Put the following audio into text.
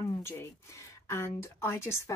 And I just felt